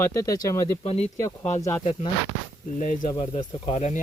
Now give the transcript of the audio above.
होतं त्याच्यामध्ये, पण इतक्या खोल जातात ना, लय जबरदस्त खोल. आणि.